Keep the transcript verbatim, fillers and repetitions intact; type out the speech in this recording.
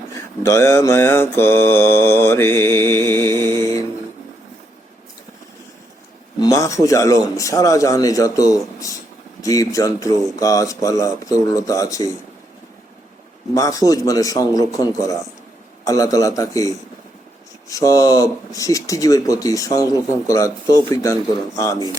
দয়া মায়া করেন। মাহফুজ আলম, সারা জাহানে যত জীব যন্ত্র, গাছপালা, তরুলতা আছে, মাহফুজ মানে সংরক্ষণ করা। আল্লাহ তালা তাকে সব সৃষ্টিজীবের প্রতি সংরক্ষণ করার তৌফিক দান করুন, আমিন।